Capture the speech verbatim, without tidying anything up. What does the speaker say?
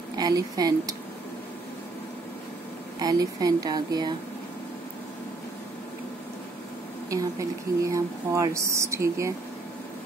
Elephant, elephant आ गया। यहाँ पे लिखेंगे हम हॉर्स, ठीक है।